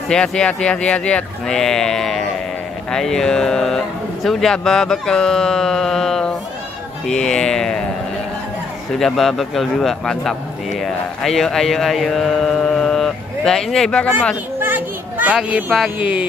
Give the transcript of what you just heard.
Sehat, sehat, sehat, sehat, sehat. Yeah. Ayo. Sudah bawa bekal. Iya. Yeah. Sudah bawa bekal dua, mantap. Iya. Ayo, ayo, ayo. Nah, ini bakal Mas. Pagi, pagi.